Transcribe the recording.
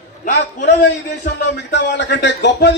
నా కులమే ఈ దేశంలో మిగతా వాళ్ళకంటే గొప్పది.